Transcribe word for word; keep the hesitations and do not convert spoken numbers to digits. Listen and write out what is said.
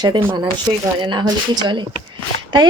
সাথে মানানসই গয়না না হলে কি চলে? তাই।